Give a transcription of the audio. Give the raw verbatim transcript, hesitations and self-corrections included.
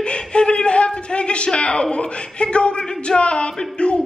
And then have to take a shower and go to the job and do